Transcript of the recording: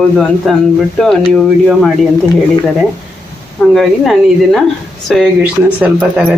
ಹೌದು ಅಂತ ಅಂದ್ಬಿಟ್ಟು ನೀವು ವಿಡಿಯೋ ಮಾಡಿ ಅಂತ ಹೇಳಿದ್ದಾರೆ. ಹಾಗಾಗಿ ನಾನು ಇದನ್ನು ಸೋಯಾ ಗಿಡ್ಸ್ನ ಸ್ವಲ್ಪ.